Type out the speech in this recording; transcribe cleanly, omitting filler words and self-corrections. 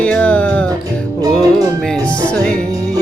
ఓ మెస్సయ్యా.